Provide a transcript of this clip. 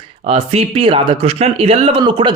CP Radhakrishnan. ಇದೆಲ್ಲವನ್ನು ಕೂಡ.